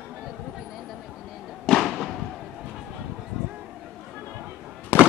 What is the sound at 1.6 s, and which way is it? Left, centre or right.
Fireworks, centre.